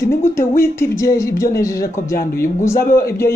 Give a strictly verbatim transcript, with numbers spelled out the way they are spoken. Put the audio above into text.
Ni gute wita ibye- ibyo nejeje ko byanduye? Ubwo uzabe ibyo.